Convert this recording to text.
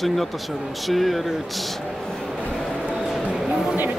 新型車両 CLH。ニューモデル。